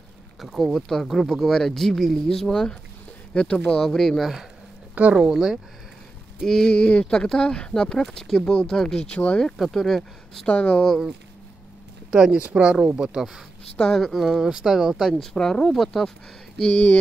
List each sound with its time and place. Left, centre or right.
0.4 s speech: centre
4.9 s speech: right
5.2 s speech: centre
6.4 s speech: centre
9.6 s speech: centre
10.4 s speech: centre
12.1 s speech: centre
13.7 s speech: centre
15.1 s speech: centre
16.7 s speech: left